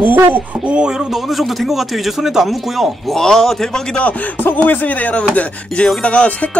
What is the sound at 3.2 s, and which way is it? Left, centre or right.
Speech, centre.